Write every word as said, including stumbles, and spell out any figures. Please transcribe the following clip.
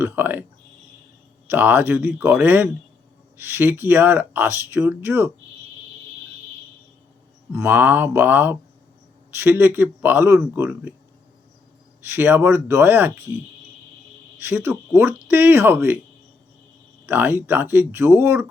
হয়। তা যদি করেন সে কি আর আশ্চর্য? মা বাপ ছেলেকে পালন করবে, সে আবার দয়া কি? সে তো করতেই হবে। তাই তাকে জোর।